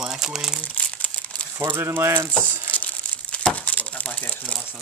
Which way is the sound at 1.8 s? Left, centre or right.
Right.